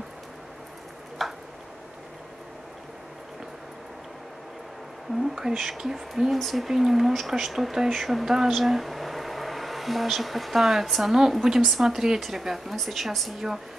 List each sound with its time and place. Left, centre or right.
1.2 s a sound: centre
5.2 s speech: centre
6.3 s a woman's voice: centre